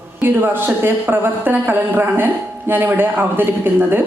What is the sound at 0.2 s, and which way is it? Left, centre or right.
Speech, right.